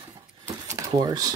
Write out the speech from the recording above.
Of course.